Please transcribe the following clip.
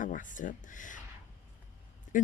Avoir ça. Une